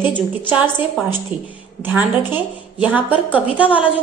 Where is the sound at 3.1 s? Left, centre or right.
Left.